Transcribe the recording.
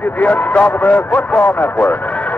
WGN Chicago Bears Football Network.